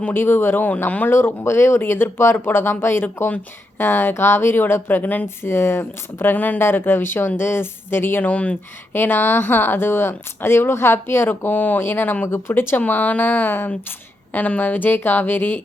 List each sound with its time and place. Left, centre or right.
0.0 s speech: left
1.1 s a woman's voice: left